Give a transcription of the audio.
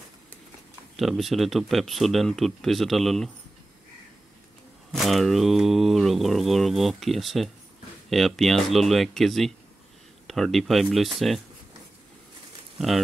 তাৰপিছত এইটো পেপচ'ডেণ্ট টুথপেষ্ট এটা ল'লোঁ। আৰু ৰ'ব ৰ'ব ৰ'ব, কি আছে? এয়া পিঁয়াজ ল'লোঁ 1 কেজি, 35 লৈছে। আৰু।